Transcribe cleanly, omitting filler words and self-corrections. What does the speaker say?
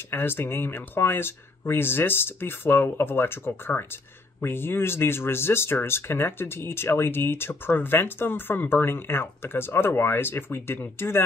As the name implies, resist the flow of electrical current. We use these resistors connected to each LED to prevent them from burning out, because otherwise, if we didn't do that,